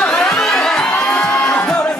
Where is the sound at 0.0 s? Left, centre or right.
Centre.